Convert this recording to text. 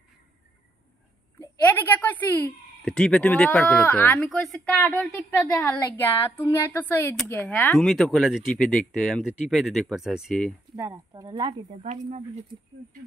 এদিকে কইছি। তো টিপে তুমি দেখবার করলে তো। আমি কইছি কাডল টিপে দেখার লাগিয়া, তুমি আইতাছো এদিকে। হ্যাঁ, তুমি তো কইলা যে টিপে দেখতে, আমি তো টিপে দেখবার চাইছি। দাঁড়া, তোরা লাঠি দে বাড়ি না দিলে।